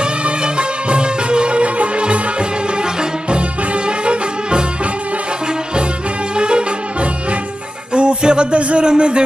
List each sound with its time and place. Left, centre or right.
0.6 s music: right
4.0 s music: right
6.3 s music: right
7.9 s music: right
8.8 s speech: right